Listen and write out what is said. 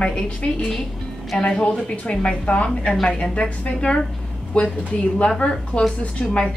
My HVE, and I hold it between my thumb and my index finger with the lever closest to my